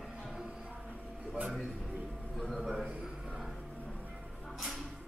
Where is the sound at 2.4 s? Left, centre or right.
Centre.